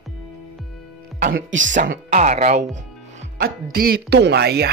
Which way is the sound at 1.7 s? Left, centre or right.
Right.